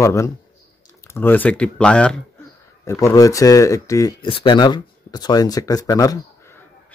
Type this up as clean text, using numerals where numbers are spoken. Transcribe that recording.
পারবেন। রয়েছে একটি প্লায়ার, এরপর রয়েছে একটি স্প্যানার, 6 ইঞ্চি একটা স্প্যানার।